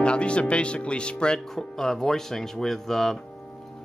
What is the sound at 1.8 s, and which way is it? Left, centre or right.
Speech, centre.